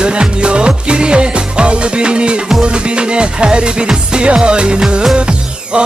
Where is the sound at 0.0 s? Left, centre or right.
Right.